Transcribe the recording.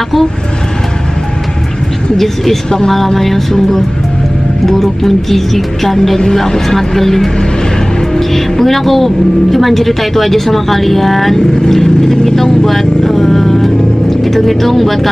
Aku just is pengalaman yang sungguh buruk, menjijikkan, dan juga aku sangat geli. Mungkin aku cuman cerita itu aja sama kalian, hitung-hitung buat.